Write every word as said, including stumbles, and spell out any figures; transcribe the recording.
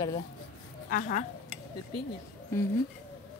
¿Verdad? Ajá, de piña. Uh-huh.